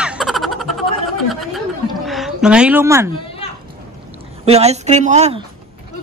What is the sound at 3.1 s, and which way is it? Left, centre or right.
Children playing, centre.